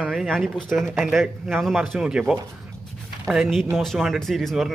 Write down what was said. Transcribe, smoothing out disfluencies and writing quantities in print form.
ഞാൻ ഈ പുസ്തകം ഞാനൊന്ന് മറിച്ച് നോക്കിയപ്പോൾ NEET most wanted series എന്ന് പറഞ്ഞ.